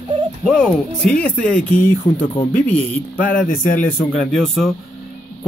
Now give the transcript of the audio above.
Wow, sí, estoy aquí junto con BB-8 para desearles un grandioso.